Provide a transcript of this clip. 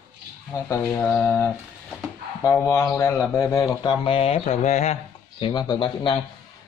Vang từ Power model là BB100 FRV ha. Thì vang từ ba chức năng.